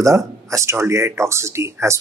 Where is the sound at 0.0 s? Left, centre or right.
Right.